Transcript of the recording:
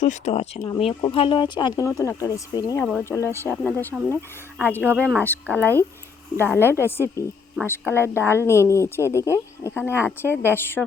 সুস্থ আছেন। আমিও খুব ভালো আছি। আজকে নতুন একটা রেসিপি নিয়ে আবারও চলে আসছি আপনাদের সামনে। আজকে হবে মাসকালাই ডালের রেসিপি। মাসকালাই ডাল নিয়ে নিয়েছি। এদিকে এখানে আছে 150।